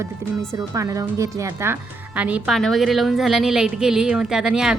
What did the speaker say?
पद्धतीने मी सर्व पानं लावून घेतले आता. आणि पानं वगैरे लावून झालं आणि लाईट गेली, मग त्यात आणि.